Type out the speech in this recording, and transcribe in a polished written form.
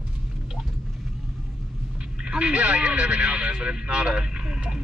I mean, Yeah, I hear it every now and then, but it's not a.